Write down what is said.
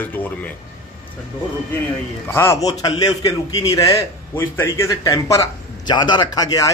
इस डोर में। डोर रुकी नहीं रही है। हाँ, वो छल्ले उसके रुकी नहीं रहे, वो इस तरीके से टेम्पर ज्यादा रखा गया है।